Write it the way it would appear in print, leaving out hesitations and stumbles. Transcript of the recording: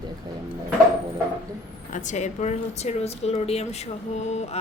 দেখাই আমরা বড়ের মধ্যে। আচ্ছা, এরপরে হচ্ছে রোজ গোল্ড রোডিয়াম সহ।